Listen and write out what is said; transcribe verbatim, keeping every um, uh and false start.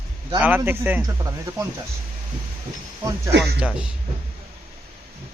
Colour দেখছেন? Screenshot পাঠাবেন। এটা পঞ্চাশ, পঞ্চাশ। পঞ্চাশ।